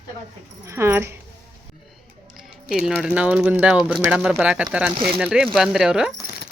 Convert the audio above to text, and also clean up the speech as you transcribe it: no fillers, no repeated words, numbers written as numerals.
ಹಾಂ ರೀ. ಇಲ್ಲಿ ನೋಡ್ರಿ, ನವಲ್ಗುಂದ ಒಬ್ರು ಮೇಡಮವ್ರು ಬರಾಕತ್ತಾರ ಅಂತ ಹೇಳಿದ್ನಲ್ರಿ, ಬಂದ್ರಿ ಅವರು.